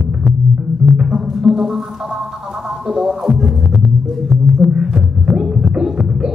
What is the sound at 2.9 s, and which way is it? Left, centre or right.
Music, centre.